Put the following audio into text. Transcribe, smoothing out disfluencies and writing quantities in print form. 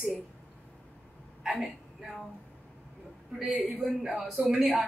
Say, I mean, today even so many.